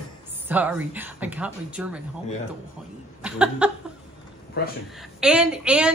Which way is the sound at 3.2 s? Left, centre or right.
Centre.